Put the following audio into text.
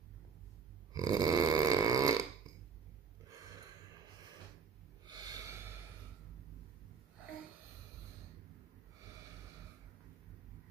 (no speech)